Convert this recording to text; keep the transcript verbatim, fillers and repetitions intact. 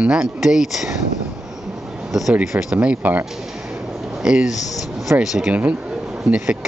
And that date, the thirty-first of May part, is very significant.